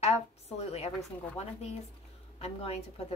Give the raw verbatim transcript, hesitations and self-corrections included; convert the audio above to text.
Absolutely every single one of these. I'm going to put the